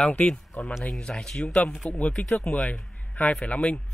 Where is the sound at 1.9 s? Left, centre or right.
Left.